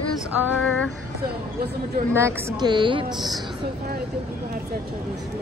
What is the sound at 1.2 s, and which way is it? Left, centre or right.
Speech, right.